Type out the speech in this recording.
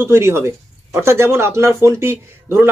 তৈরি হবে। অর্থাৎ যেমন আপনার ফোনটি ধরুন।